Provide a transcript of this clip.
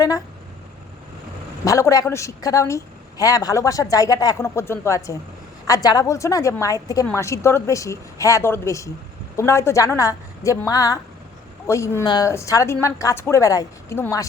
না, ভালো করে এখনও শিক্ষা দাওনি। হ্যাঁ, ভালোবাসার জায়গাটা এখনও পর্যন্ত আছে। আর যারা বলছো না যে মায়ের থেকে মাসির দরদ বেশি, হ্যাঁ দরদ বেশি। তোমরা হয়তো জানো না যে মা ওই সারাদিন মান কাজ করে বেড়ায়, কিন্তু মাসি।